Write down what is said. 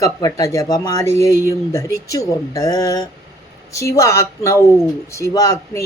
ക്കപ്പെട്ട ജപമാലയെയും ധരിച്ചുകൊണ്ട് ശിവാഗ്നൗ, ശിവാഗ്നി.